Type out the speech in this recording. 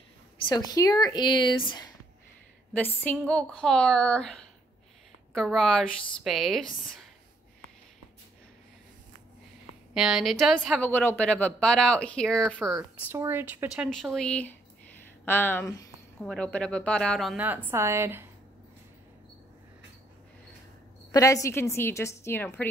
So here is the single car garage space. And it does have a little bit of a butt out here for storage potentially. A little bit of a butt out on that side. But as you can see, just, you know, pretty